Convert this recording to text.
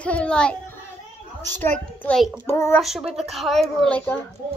Could like stroke, like brush it with a comb or like a.